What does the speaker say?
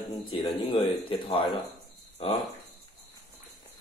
Chỉ là những người thiệt thòi thôi. Đó.